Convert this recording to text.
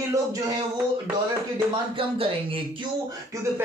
लोग जो है वो डॉलर की डिमांड कम करेंगे। क्यों? क्योंकि।